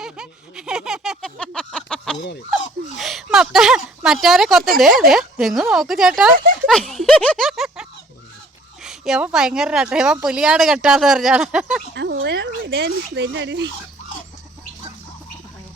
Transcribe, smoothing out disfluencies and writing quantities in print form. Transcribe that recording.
മറ്റവരെ കൊത്തത്. തെങ്ങ് നോക്ക് ചേട്ടാ. ഇവ ഭയങ്കര ഇവ പുലിയാണ് കെട്ടാന്ന് പറഞ്ഞാണ്.